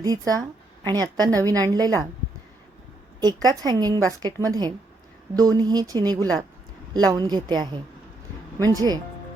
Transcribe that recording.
आधीचा आणि आत्ता नवीन आणलेला एकाच हँगिंग बास्केटमध्ये दोन्ही चिनी गुलाब लावून घेते आहे. म्हणजे.